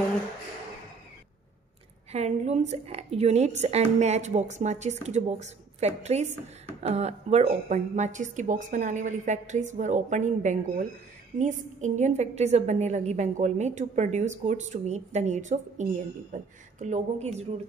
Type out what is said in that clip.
Handlooms units and match box, माचिस की जो box factories were open, माचिस की बॉक्स बनाने वाली factories were open in Bengal. Means Indian factories अब बनने लगी बंगाल में to produce goods to meet the needs of Indian people. तो लोगों की ज़रूरत।